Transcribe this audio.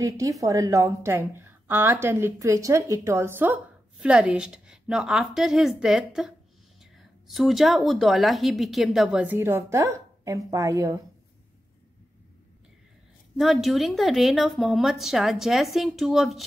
For a long time. Art and literature, it also flourished. Now after his death, Suja ud-Daula, he became the Wazir of the empire. Now during the reign of Muhammad Shah, Jai Singh II of